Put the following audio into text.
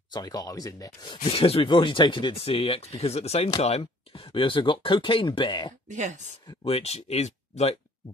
Sonic R is in there because we've already taken it to CEX, because at the same time we also got Cocaine Bear. Yes. Which is like